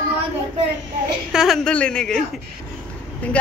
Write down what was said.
घर पे रखता है। अंदर लेने गई।